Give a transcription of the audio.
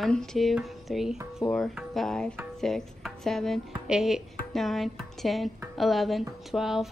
1, 2, 3, 4, 5, 6, 7, 8, 9, 10, 11, 12.